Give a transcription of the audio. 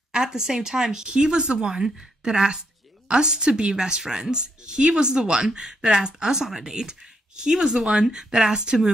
At the same time, he was the one that asked us to be best friends. He was the one that asked us on a date. He was the one that asked to move.